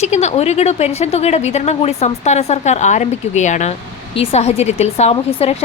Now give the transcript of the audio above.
ഒരു ഗഡു പെൻഷൻ തുകയുടെ വിതരണം കൂടി സംസ്ഥാന സർക്കാർ ആരംഭിക്കുകയാണ്. ഈ സാഹചര്യത്തിൽ സാമൂഹ്യ സുരക്ഷാ